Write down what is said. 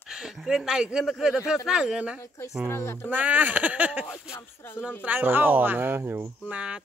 ឃើញដៃឃើញតែធ្វើស្រូវណា ឃើញស្រូវ ណា អូយឆ្នាំស្រូវ ស្នំស្រូវល្អ ណាញោម ណា។